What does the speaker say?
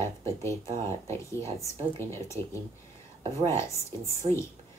But they thought that he had spoken of taking a rest and sleep.